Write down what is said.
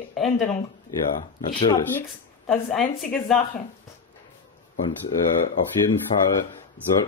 Änderung. Ja, natürlich. Ich habe nichts. Das ist einzige Sache. Und auf jeden Fall sollten